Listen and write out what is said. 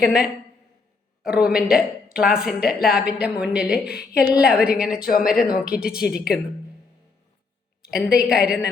റൂമിന്റെ ക്ലാസ്സിന്റെ ലാബിന്റെ മുന്നിൽ എല്ലാവരും ഇങ്ങനെ ചുമര് നോക്കിയിട്ട് ചിരിക്കുന്നു. എന്താ ഈ കാര്യം?